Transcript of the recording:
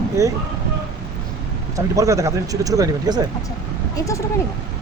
এই আমি একটু বড় করে দেখা, আপনি ছোট ছোট করে নেবেন, ঠিক আছে? আচ্ছা, এই ছোট করে নিব।